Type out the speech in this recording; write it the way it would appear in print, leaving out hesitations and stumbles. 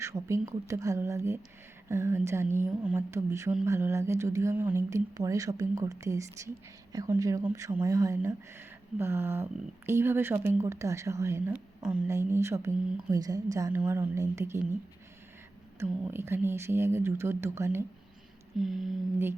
Shopping করতে ভালো লাগে জানিও, আমার তো ভীষণ ভালো লাগে। যদিও আমি অনেক দিন পরে শপিং করতে এসেছি, এখন সেরকম সময় হয় না বা এইভাবে শপিং করতে আসা হয় না, অনলাইনেই শপিং হয়ে যায়, যা নেওয়ার অনলাইন থেকেই নিই। তো এখানে এসেই আগে জুতোর দোকানে।